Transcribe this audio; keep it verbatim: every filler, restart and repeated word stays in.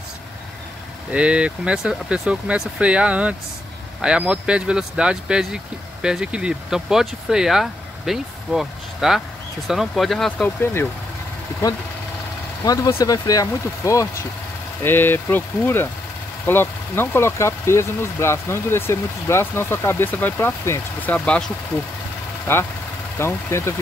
É, começa, a pessoa começa a frear antes, aí a moto perde velocidade, perde, perde equilíbrio. Então pode frear bem forte, tá? Você só não pode arrastar o pneu. E quando, quando você vai frear muito forte, é, procura colo- não colocar peso nos braços, não endurecer muito os braços, senão sua cabeça vai para frente, você abaixa o corpo, tá? Então tenta